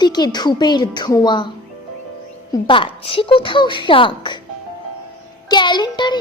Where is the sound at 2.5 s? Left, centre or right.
Left.